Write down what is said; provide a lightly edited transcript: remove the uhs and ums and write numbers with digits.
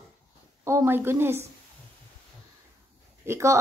Oh my goodness. Ikaw.